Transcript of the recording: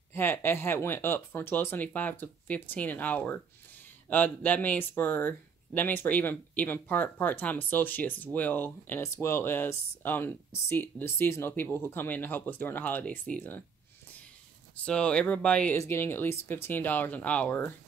Had went up from $12.75 to $15 an hour. That means for even part-time associates as well, and as well as the seasonal people who come in to help us during the holiday season. So everybody is getting at least $15 an hour.